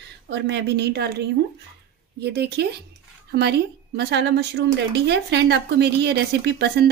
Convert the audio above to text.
और मैं अभी नहीं डाल रही हूँ। ये देखिए हमारी मसाला मशरूम रेडी है। फ्रेंड, आपको मेरी ये रेसिपी पसंद